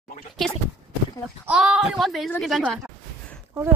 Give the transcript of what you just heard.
Kiss. Oh, one face. Look at Grandpa.